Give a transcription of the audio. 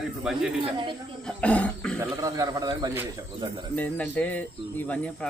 ఇప్పుడు బంద్ చేసేసా, తెల్ల త్రాసు కనపడదని బంద్ చేసేసా, వద్దంటున్నారు. ఏంటంటే ఈ వన్య.